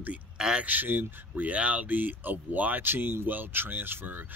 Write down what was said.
The action, reality of watching wealth transfer.